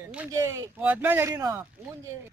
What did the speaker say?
ಊಂಜೆ. ಓ ಅದ್ಮೇಲೆ ಅರಿನಾ. ಊಂಜೆ.